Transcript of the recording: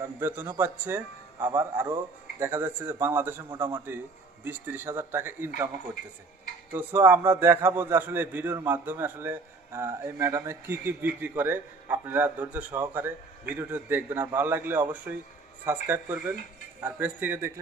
বেতনও পাচ্ছে, আবার আরও দেখা যাচ্ছে যে বাংলাদেশে মোটামুটি 20-30 হাজার টাকা ইনকামও করতেছে। তো সো আমরা দেখাবো যে আসলে ভিডিওর মাধ্যমে আসলে এই ম্যাডামে কি কি বিক্রি করে। আপনারা ধৈর্য সহকারে ভিডিওটি দেখবেন, আর ভালো লাগলে অবশ্যই সাবস্ক্রাইব করবেন, আর পেজ থেকে দেখলে।